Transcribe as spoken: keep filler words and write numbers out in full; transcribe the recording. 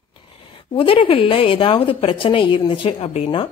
உதடுகளில் ஏதாவது பிரச்சனை இருந்துச்சு அப்படின்னா.